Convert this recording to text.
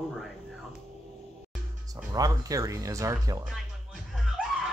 Right now. So Robert Carradine is our killer.